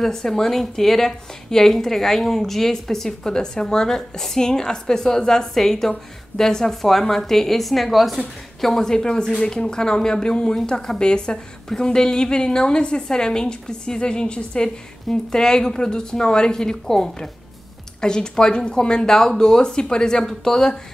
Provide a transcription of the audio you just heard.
A semana inteira e aí entregar em um dia específico da semana. Sim, as pessoas aceitam dessa forma. Tem esse negócio que eu mostrei pra vocês aqui no canal, me abriu muito a cabeça, porque um delivery não necessariamente precisa a gente ser entregue o produto na hora que ele compra. A gente pode encomendar o doce, por exemplo, toda